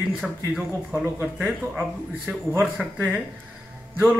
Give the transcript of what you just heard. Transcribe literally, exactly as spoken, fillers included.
इन सब चीज़ों को फॉलो करते हैं तो आप इससे उभर सकते हैं। जो।